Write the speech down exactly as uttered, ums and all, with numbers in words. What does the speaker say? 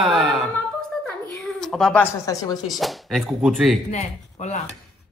Μαμά, πώς θα ήταν; Ο μπαμπάς σας θα σε βοηθήσει. Έχει κουκουτσί. Ναι, πολλά.